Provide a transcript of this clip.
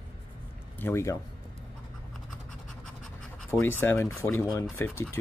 Here we go. 47, 41, 52,